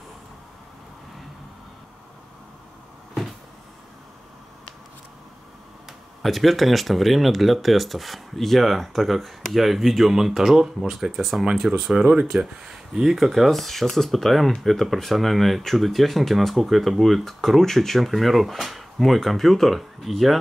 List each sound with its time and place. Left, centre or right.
5.9 s speech: centre
12.2 s speech: right
12.6 s speech: centre